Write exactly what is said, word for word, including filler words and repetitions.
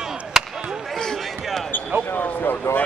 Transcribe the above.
Nope. Go, dog.